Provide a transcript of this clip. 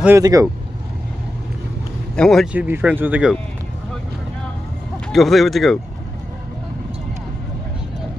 Play with the goat. I want you to be friends with the goat. Go play with the goat.